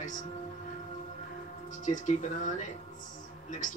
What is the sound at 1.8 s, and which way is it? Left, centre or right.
Speech, left.